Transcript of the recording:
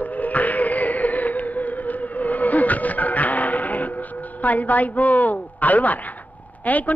హల్వా ఇవ్వు. అల్వారా? ఏయ్.